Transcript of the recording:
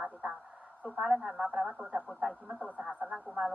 Subbalānamā paramatto ca puttā iddhimato saha, sanaṅkumāro